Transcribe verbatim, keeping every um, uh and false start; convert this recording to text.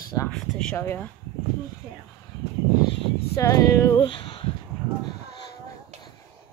Stuff to show you. Me too. So.